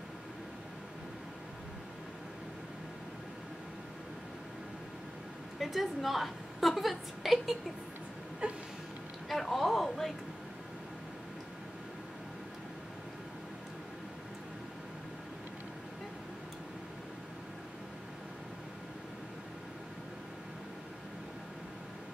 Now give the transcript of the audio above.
It does not have a taste at all. Like,